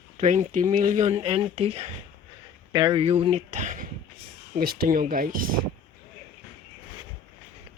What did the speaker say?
20 million NT per unit. Gusto nyo, guys?